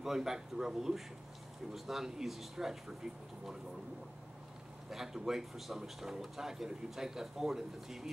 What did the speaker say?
Going back to the Revolution, it was not an easy stretch for people to want to go to war. They had to wait for some external attack, and if you take that forward into TV.